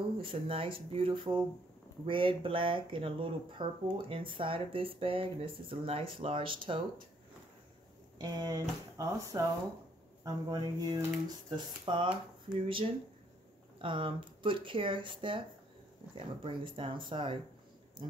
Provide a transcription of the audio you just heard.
It's a nice, beautiful red, black, and a little purple inside of this bag. And this is a nice large tote. And also, I'm going to use the Spa Fusion foot care step. Okay, I'm going to bring this down, sorry. I'm